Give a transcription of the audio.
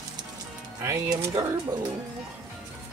I am Garbo.